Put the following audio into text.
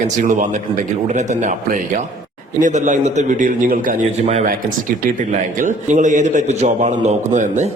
വേക്കൻസികൾ വന്നിട്ടുണ്ടെങ്കിൽ ഉടനെ തന്നെ അപ്ലൈ ചെയ്യുക. ഇനി അതല്ല, ഇന്നത്തെ വീഡിയോയിൽ നിങ്ങൾക്ക് അനുയോജ്യമായ വാക്കൻസി കിട്ടിയിട്ടില്ല എങ്കിൽ നിങ്ങൾ ഏത് ടൈപ്പ് ജോബാണ് നോക്കുന്നതെന്ന്